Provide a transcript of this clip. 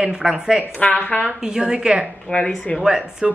En francés. Y yo de que Rarísimo. What,